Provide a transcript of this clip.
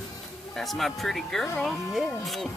That's my pretty girl. Yeah.